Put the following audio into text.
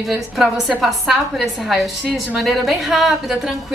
Para você passar por esse raio-x de maneira bem rápida, tranquila.